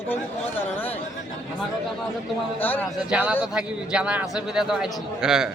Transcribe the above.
আমারও জানা আছে, তোমারও জানা আছে, জানা তো থাকিবি, জানা আছে বিলে তো আছি। হ্যাঁ।